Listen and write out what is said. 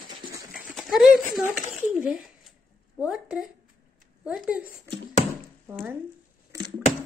Arey, it's not leaking there. What? What is? One.